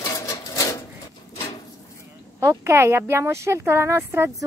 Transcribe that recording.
Ok, abbiamo scelto la nostra